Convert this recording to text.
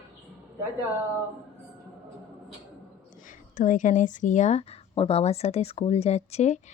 তো এখানে শ্রিয়া ওর বাবার সাথে স্কুল যাচ্ছে।